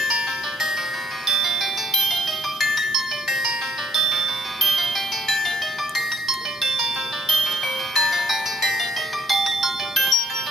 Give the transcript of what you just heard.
(no speech)